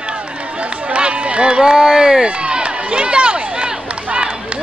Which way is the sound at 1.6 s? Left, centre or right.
Centre.